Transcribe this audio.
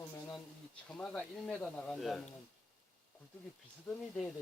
보면은 이 처마가 1m 나간다면은 굴뚝이 비스듬히 돼야.